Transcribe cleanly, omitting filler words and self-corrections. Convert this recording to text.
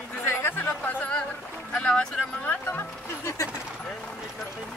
Dice, venga, se lo paso a la basura, mamá, toma.